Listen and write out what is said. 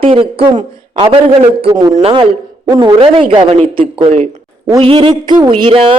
இருக்கும் அவர்களுக்கு முன்னால் உன் உறவை கவனித்துக்கொள். உயிருக்கு உயிரான.